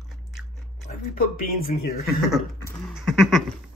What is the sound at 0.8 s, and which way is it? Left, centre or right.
Speech, left.